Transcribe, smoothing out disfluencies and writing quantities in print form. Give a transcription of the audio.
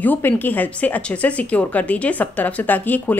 You pin की help से अच्छे से सिक्योर कर दीजिए सब तरफ से, ताकि ये खुले।